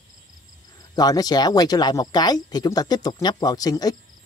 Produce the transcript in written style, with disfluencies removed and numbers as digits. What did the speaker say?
Rồi nó sẽ quay trở lại một cái thì chúng ta tiếp tục nhấp vào Sign In.